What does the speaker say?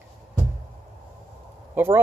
Overall,